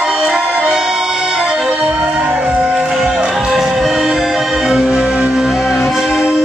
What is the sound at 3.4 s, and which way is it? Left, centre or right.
Music, centre.